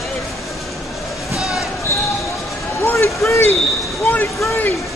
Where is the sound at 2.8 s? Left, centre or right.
Left.